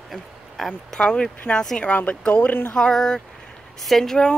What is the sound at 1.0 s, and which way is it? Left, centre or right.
Speech, centre.